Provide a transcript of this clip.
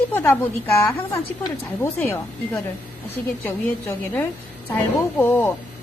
지퍼다 보니까 항상 지퍼를 잘 보세요. 이거를 아시겠죠? 위에 쪽에를 잘 보고.